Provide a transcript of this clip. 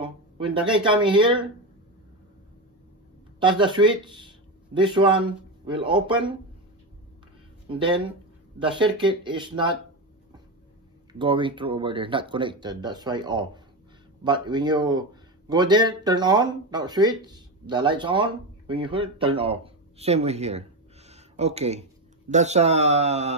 When the guy coming here, touch the switch, this one will open, then the circuit is not going through over there, not connected, that's why off. But when you go there, turn on the switch, the lights on. When you hear, turn off. Same way here. Okay, that's.